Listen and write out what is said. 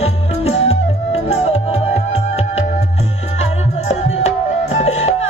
ভগবান, আর কতদিন?